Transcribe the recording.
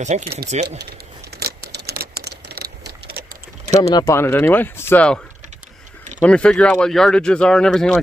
I think you can see it. Coming up on it anyway. So let me figure out what yardages are and everything like